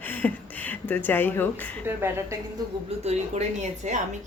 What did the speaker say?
তো যাই হোক, বিস্কুটের ব্যাটারটা কিন্তু গুবলু তৈরি করে নিয়েছে। আমি।